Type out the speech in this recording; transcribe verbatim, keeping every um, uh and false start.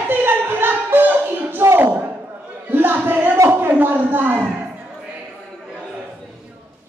Esta identidad tú y yo la tenemos que guardar.